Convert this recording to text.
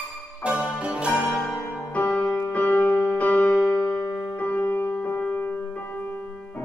(no speech)